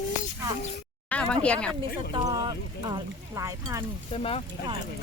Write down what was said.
บางเทียงอ่ะ มันมีสตอหลายพัน ใช่ไหม ค่ะ